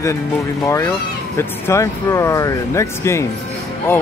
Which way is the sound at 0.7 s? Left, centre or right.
Centre.